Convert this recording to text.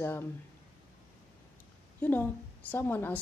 You know, someone asked.